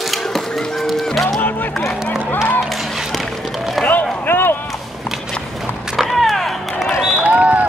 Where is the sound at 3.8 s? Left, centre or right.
Left.